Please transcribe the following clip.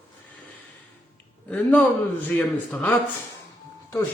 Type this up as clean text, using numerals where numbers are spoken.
No, żyjemy 100 lat. To